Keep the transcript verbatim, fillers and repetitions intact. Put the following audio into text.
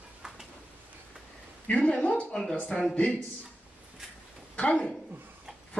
You may not understand this coming.